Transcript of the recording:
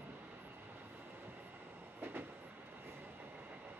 (no speech)